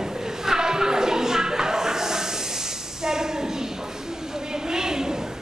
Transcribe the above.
Ceru cuginu, Veru cuginu.